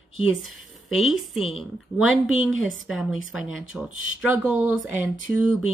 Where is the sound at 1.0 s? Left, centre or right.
Centre.